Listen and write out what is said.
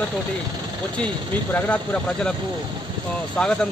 తోటి వచ్చి మీకు రఘునాథపుర ప్రజలకు స్వాగతం.